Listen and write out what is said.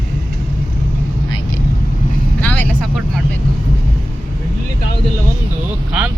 ಹಾಗೆ ನಾವೆಲ್ಲ ಸಪೋರ್ಟ್ ಮಾಡಬೇಕು. ಬಿಡ್ಲಿಕ್ಕೆ ಆಗುದಿಲ್ಲ ಒಂದು.